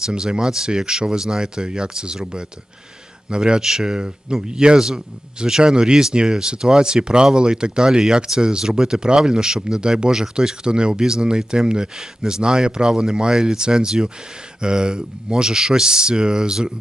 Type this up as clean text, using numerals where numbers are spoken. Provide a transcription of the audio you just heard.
Цим займатися, якщо ви знаєте, як це зробити. Навряд чи, ну, є, звичайно, різні ситуації, правила і так далі, як це зробити правильно, щоб, не дай Боже, хтось, хто не обізнаний тим, не знає право, не має ліцензію, може щось.